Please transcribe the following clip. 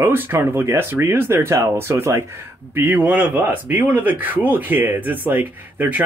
Most Carnival guests reuse their towels, so it's like, be one of us, be one of the cool kids. It's like they're trying.